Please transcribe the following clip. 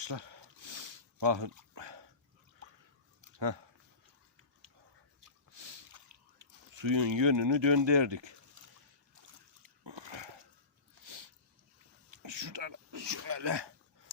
Bakın. Heh. Suyun yönünü döndürdük. Şuradan şöyle.